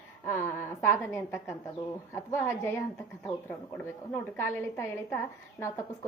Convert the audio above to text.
ಸಾಧನೆ ಅಂತಕ್ಕಂಥದ್ದು ಅಥವಾ ಜಯ ಅಂತಕ್ಕಂಥ ಉತ್ತರವನ್ನು ಕೊಡಬೇಕು. ನೋಡ್ರಿ, ಕಾಲು ಎಳಿತಾ ಎಳಿತಾ ನಾವು ತಪ್ಪಿಸ್ಕೊ.